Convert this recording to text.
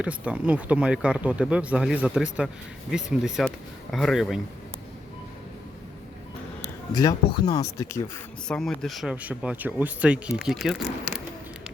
400, ну, хто має карту АТБ, взагалі за 380 гривень. Для пухнастиків саме дешевше бачу ось цей кітікет.